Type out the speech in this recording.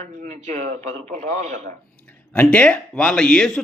నుంచి 10 రూపాయలు రావాలి కదా. అంటే వాళ్ళ యేసు.